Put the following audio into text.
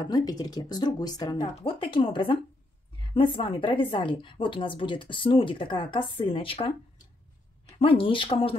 Одной петельки с другой стороны. Так, вот таким образом мы с вами провязали. Вот у нас будет снудик, такая косыночка, манишка можно.